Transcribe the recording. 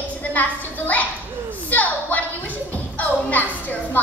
To the master of the land. So, what do you wish of me, O master of mine?